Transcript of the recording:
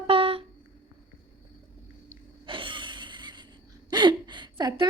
சத்தம்.